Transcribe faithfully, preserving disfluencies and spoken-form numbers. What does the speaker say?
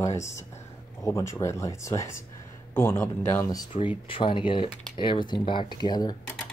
Guys, a whole bunch of red lights, so I was going up and down the street trying to get it, everything back together.